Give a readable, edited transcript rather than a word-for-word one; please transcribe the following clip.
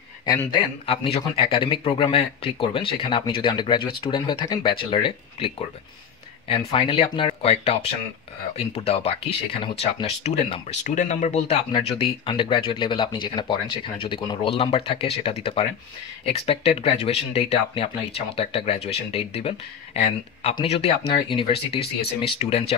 And then আপনি যখন academic প্রোগ্রামে ক্লিক করবেন, সেখানে আপনি যদি under graduate student হয়ে থাকেন, ব্যাচেলারে ক্লিক করবেন। অ্যান্ড ফাইনালি আপনার কয়েকটা অপশন ইনপুট দেওয়া বাকি, সেখানে হচ্ছে আপনার student number. Student number বলতে আপনার যদি under graduate level আপনি যেখানে পড়েন সেখানে যদি কোনো রোল নাম্বার থাকে সেটা দিতে পারেন। এক্সপেক্টেড গ্র্যাজুয়েশন ডেটে আপনি আপনার ইচ্ছা মতো একটা গ্র্যাজুয়েশন ডেট দিবেন। অ্যান্ড আপনি যদি আপনার ইউনিভার্সিটির সিএসএমই স্টুডেন্ট।